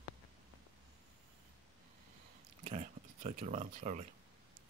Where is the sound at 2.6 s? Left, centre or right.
Centre.